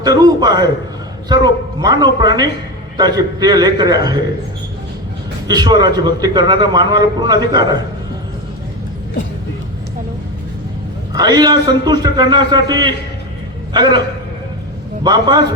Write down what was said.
रूप आहे. सर्व मानव प्राणी त्याची प्रिय लेकरे आहे. ईश्वराची भक्ती करण्याचा मानवाला पूर्ण अधिकार आहे. आईला संतुष्ट करण्यासाठी अगर बापास.